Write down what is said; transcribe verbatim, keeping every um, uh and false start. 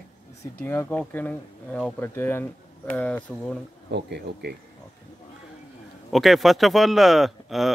Sitting ഒക്കെ ഓക്കെയാണ്, operate ചെയ്യാൻ സുഖമാണ്. Okay okay Okay, first of all, uh, uh,